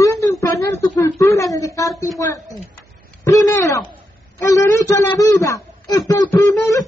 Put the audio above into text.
Queriendo imponer su cultura de descarte y muerte. Primero, el derecho a la vida es el primer